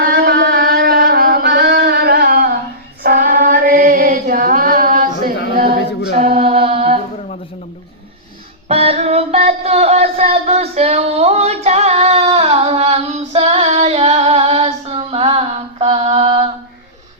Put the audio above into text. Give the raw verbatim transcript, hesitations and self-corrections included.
हमारा हमारा सारे जहां से अच्छा। माদ্রাসার নামটা? पर्वत सबसे ऊंचा हमसाया आसमां का।